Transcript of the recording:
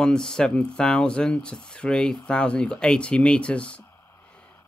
1 7,000 to 3,000. You've got 80 meters.